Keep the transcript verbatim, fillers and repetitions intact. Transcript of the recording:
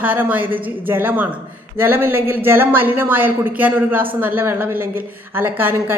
ആധാരമായത് ജലമാണ്. ജലമില്ലെങ്കിൽ, ജലം മലിനമായാൽ കുടിക്കാൻ ഒരു ഗ്ലാസ് നല്ല വെള്ളമില്ലെങ്കിൽ അലക്കാനും.